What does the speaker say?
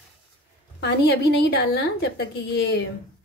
पानी अभी नहीं डालना जब तक कि ये।